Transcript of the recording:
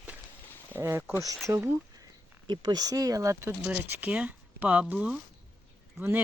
Кощову і посіяла тут бурячки Пабло. Вони